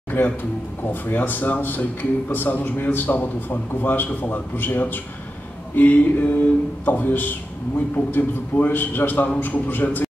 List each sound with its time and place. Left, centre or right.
0.1 s a man's voice: left
5.8 s a sound: left
6.9 s a man's voice: left